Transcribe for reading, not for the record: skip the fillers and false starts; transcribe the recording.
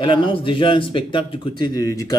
Elle annonce déjà un spectacle du côté du